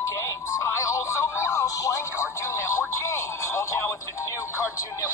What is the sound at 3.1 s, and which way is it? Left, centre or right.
Speech, left.